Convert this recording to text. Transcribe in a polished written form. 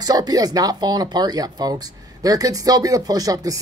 XRP has not fallen apart yet, folks. There could still be the push up to